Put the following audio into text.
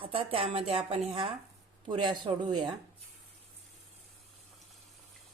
आता त्यामध्ये आपण ह्या पुऱ्या सोडूया.